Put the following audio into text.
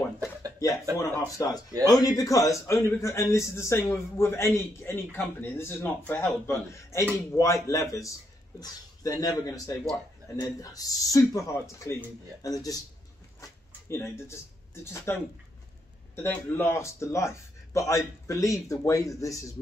One. Yeah, 4.5 stars. Yeah. Only because, and this is the same with any company. This is not for Held, but any white leathers, they're never going to stay white, and they're super hard to clean. And they're just, you know, they don't last the life. But I believe the way that this is